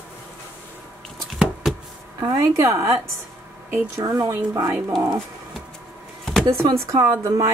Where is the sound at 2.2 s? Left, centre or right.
Right.